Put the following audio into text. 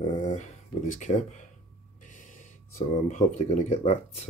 with his cape. So I'm hopefully going to get that.